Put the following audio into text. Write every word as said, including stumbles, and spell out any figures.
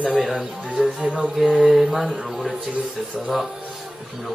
다음에 이런 늦은 새벽에만 로그를 찍을 수 있어서.